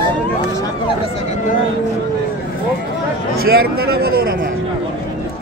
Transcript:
3,5dan ham olaveraman.